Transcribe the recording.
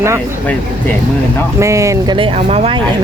เนาะ ไว้แจกมื้อเนาะ แม่น ก็เลยเอามาไว้